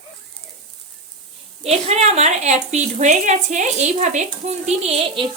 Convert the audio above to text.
এখানে আমার এক পিঠ হয়ে গেছে। এইভাবে খুন্তি নিয়ে।